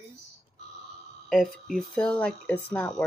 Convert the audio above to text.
If you feel like it's not working,